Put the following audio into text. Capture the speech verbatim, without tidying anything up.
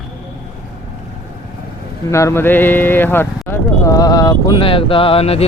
नर्मदे हर. अ, पुन्हा एकदा नदी.